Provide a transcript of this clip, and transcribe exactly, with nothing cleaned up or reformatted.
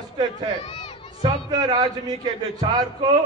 उपस्थित है। सफदर आजमी के विचार को।